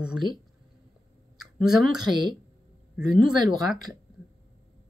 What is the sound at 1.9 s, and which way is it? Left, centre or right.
Speech, centre.